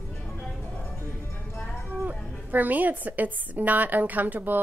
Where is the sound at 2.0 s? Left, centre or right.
Right.